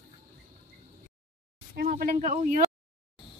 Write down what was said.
Ay, mga palangga, oh, yun.